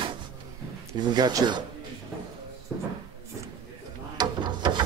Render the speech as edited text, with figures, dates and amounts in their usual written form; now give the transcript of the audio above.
Even got your